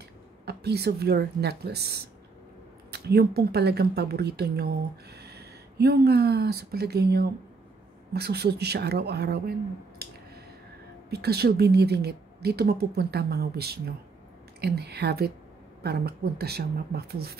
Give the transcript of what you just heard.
A piece of your necklace. Yung pong talagang paborito nyo, yung sa palagay nyo, masusuot nyo siya araw-araw and because you'll be needing it, dito mapupunta ang mga wish nyo and have it para mapunta siyang ma-fulfill.